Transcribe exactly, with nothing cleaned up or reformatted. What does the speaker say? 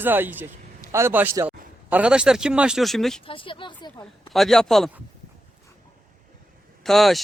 Ceza yiyecek. Hadi başlayalım. Arkadaşlar, kim başlıyor şimdi? Taş kağıt makas yapalım. Hadi yapalım. Taş,